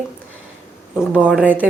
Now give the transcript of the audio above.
ఇంక బార్డర్ అయితే.